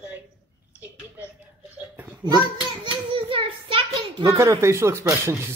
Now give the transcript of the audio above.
Look, No, this is her second time. Look at her facial expression. She's